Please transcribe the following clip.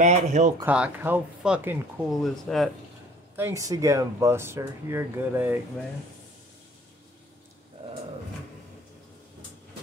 Matt Hillcock, how fucking cool is that? Thanks again, Buster. You're a good egg, man.